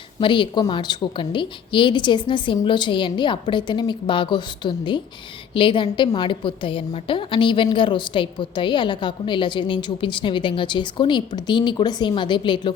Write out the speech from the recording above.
మరి ఎక్కువ మార్చుకోకండి. ఏది చేసినా సిమ్లో చేయండి, అప్పుడైతేనే మీకు బాగా వస్తుంది, లేదంటే మాడిపోతాయి అన్నమాట, అన్ఈవెన్గా రోస్ట్ అయిపోతాయి. అలా కాకుండా ఇలా నేను చూపించిన విధంగా చేసుకొని ఇప్పుడు దీన్ని కూడా సేమ్ అదే ప్లేట్లో.